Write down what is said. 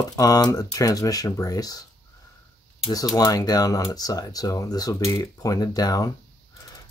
Up on the transmission brace, this is lying down on its side, so this will be pointed down.